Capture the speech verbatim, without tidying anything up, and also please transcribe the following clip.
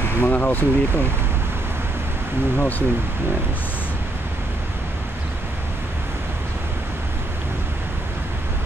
Mga housing dito. Mga housing. Yes.